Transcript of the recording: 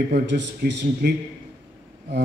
Paper just recently.